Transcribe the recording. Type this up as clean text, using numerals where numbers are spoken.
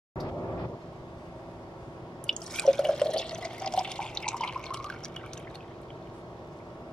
(no speech)